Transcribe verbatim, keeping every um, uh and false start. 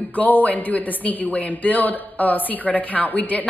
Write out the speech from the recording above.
Go and do it the sneaky way and build a secret account. We did